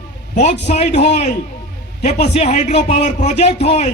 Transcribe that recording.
Bauxite હોય કે પછી hydro power project હોય.